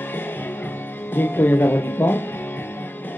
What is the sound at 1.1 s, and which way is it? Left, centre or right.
Music, left.